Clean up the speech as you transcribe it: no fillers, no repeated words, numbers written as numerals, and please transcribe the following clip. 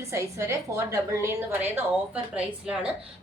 Size വരെ 499 എന്ന് പറയുന്ന ഓഫർ പ്രൈസിലാണ്.